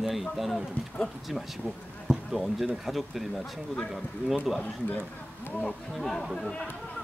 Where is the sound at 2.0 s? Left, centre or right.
Centre.